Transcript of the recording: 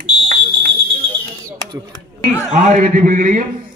6 வெற்றி புள்ளிகளையும்.